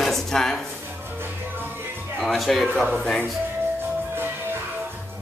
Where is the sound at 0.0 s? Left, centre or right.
Centre.